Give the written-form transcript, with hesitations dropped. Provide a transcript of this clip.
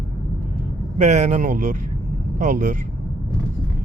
Beğenen olur, alır.